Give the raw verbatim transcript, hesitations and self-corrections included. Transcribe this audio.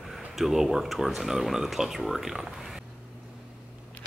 Do a little work towards another one of the clubs we're working on.